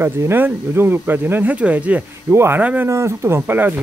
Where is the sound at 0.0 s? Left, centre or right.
Right.